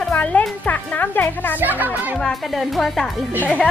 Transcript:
ธันวาเล่นสระน้ำใหญ่ขนาดนี้ธันวาก็เดินทั่วสระเลย